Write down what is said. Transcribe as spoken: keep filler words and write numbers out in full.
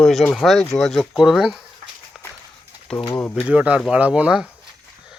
প্রয়োজন হয় যোগাযোগ করবেন। তো ভিডিওটা আর বাড়াবো না।